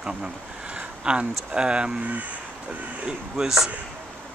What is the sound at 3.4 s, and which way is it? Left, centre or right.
Speech, centre.